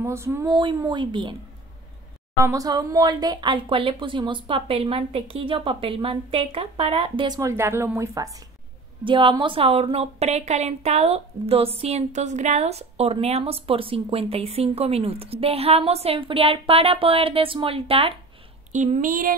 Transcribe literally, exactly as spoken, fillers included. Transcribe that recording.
Muy muy bien. Vamos a un molde al cual le pusimos papel mantequilla o papel manteca para desmoldarlo muy fácil. Llevamos a horno precalentado doscientos grados, horneamos por cincuenta y cinco minutos. Dejamos enfriar para poder desmoldar y miren.